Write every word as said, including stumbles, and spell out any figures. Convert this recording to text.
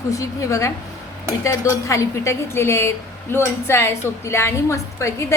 खुशीत. हे बघा, इथं दोन थालीपीठं घेतलेले आहेत, लोणचं आहे सोबतीला आणि मस्तपैकी.